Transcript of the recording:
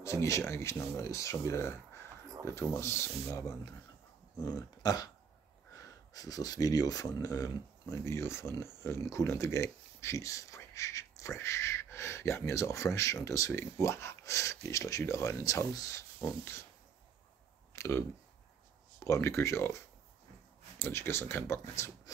Singe ich eigentlich noch, da ist schon wieder der Thomas am Labern. Ach, das ist das Video von, mein Video von Kool and the Gang. She's fresh, fresh. Ja, mir ist auch fresh und deswegen gehe ich gleich wieder rein ins Haus und räume die Küche auf. Hatte ich gestern keinen Bock mehr zu.